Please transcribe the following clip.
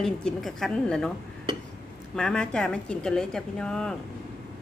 ลิ้นกินมันก็คันแหละเนาะ มามาจ้ามากินกันเลยจ้าพี่น้อง